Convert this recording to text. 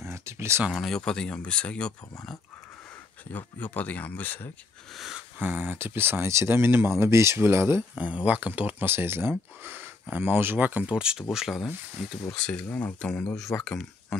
Teplitsani mana yopadigan bo'lsak, yopiq mana. Yopadigan bo'lsak, teplitsani ichida minimalni 5 bo'ladi. Vakuum tortmasangizlar ham. Men уже vakuum tortishni boshladim. E'tibor qilsangizlar, mana bu tomonda уже vakuum.